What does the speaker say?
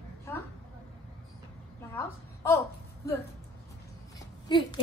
Huh? My house? Oh, look. Dude.